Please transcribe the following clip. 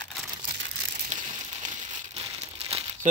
So